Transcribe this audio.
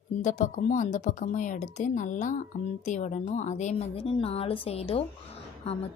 இந்த பக்கமும் அந்த பக்கமும் எடுத்து நல்லா அமுத்தி விடணும். அதே மாதிரி நாலு சைடும்.